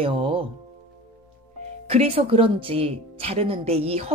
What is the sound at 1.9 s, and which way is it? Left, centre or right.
A woman's voice, centre.